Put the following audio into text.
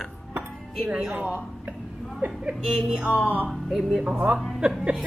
เอมีอ เอมีอ เอมีอ๋อ